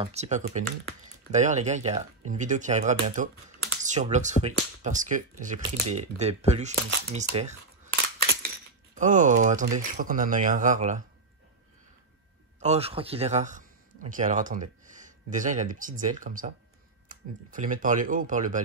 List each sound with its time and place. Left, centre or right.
0.0 s speech: right
12.5 s a man's voice: centre